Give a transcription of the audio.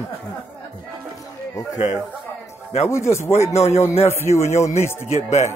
Okay. Now we just waiting on your nephew and your niece to get back.